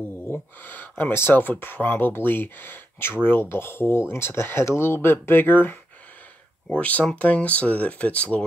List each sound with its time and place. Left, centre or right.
0.3 s speech: left